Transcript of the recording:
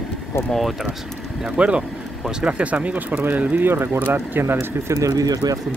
como otras, ¿de acuerdo? Pues gracias amigos por ver el vídeo. Recordad que en la descripción del vídeo os voy a adjuntar